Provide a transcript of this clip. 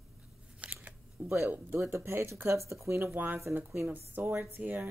But with the Page of Cups, the Queen of Wands, and the Queen of Swords here.